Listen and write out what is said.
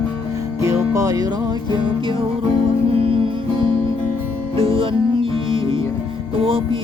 เกี่ยวก้อยร้อยเกี่ยวเกี่ยวรวง เดือนยี่ตัวพี่